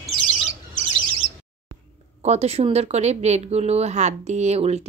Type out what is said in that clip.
কত সুন্দর করে ব্রেডগুলো হাত দিয়ে উল্টে।